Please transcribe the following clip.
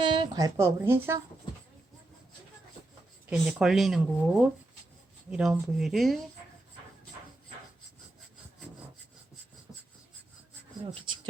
괄법을 해서 이렇게 이제 걸리는 곳 이런 부위를 이렇게 직접.